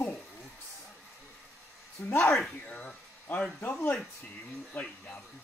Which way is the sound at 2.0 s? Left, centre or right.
Left.